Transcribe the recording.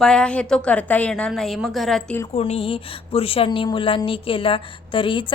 उपाय आहे तो करता येणार नाही. मग घरातील कोणीही पुरुषांनी, मुलांनी केला तरीही.